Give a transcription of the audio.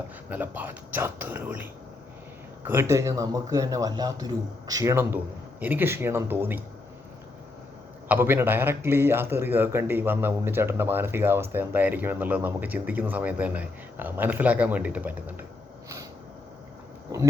നല്ല പച്ചത്തെറിവിളി കേട്ട് കഴിഞ്ഞാൽ നമുക്ക് തന്നെ വല്ലാത്തൊരു ക്ഷീണം തോന്നും. എനിക്ക് ക്ഷീണം തോന്നി. അപ്പോൾ പിന്നെ ഡയറക്റ്റ്ലി ആ തെറി കേൾക്കേണ്ടി വന്ന ഉണ്ണിച്ചേട്ടന്റെ മാനസികാവസ്ഥ എന്തായിരിക്കും എന്നുള്ളത് നമുക്ക് ചിന്തിക്കുന്ന സമയത്ത് തന്നെ മനസ്സിലാക്കാൻ വേണ്ടിയിട്ട് പറ്റുന്നുണ്ട്.